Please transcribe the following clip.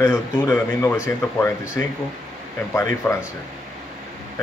De octubre de 1945 en París, Francia.